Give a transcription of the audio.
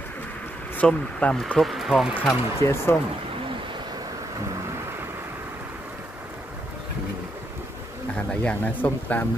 ส้มตำครกทองคำเจ๊ส้ม อาหารหลายอย่างนะส้มตำ